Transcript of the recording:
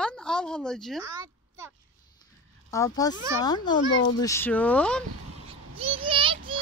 Al halacığım. Alparslan al oğluşum.